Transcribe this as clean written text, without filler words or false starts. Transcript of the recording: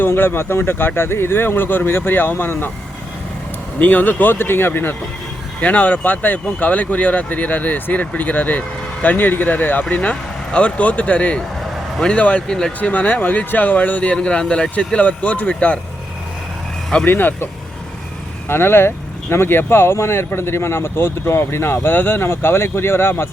உங்களை மற்றவங்ககிட்ட காட்டாது. இதுவே உங்களுக்கு ஒரு மிகப்பெரிய அவமானம் தான். நீங்கள் வந்து தோத்துட்டீங்க அப்படின்னு அர்த்தம். ஏன்னா அவரை பார்த்தா எப்பவும் கவலைக்குரியவராக தெரிகிறாரு, சிகரெட் பிடிக்கிறாரு, தண்ணி அடிக்கிறாரு அப்படின்னா அவர் தோத்துட்டாரு. மனித வாழ்க்கையின் லட்சியமான மகிழ்ச்சியாக வாழ்வது என்கிற அந்த லட்சியத்தில் அவர் தோற்றுவிட்டார் அப்படின்னு அர்த்தம். அதனால் நமக்கு எப்போ அவமானம் ஏற்படும் தெரியுமா? நம்ம தோத்துட்டோம் அப்படின்னா, அதாவது நம்ம கவலைக்குரியவராக.